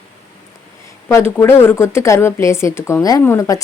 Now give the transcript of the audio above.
இப்போ அது கூட ஒரு கொத்து கருவேப்பிலையை சேர்த்துக்கோங்க. 3 பச்சை